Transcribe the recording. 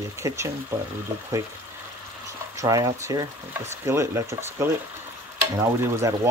A kitchen, but we do quick tryouts here with the skillet, electric skillet. And all we did was add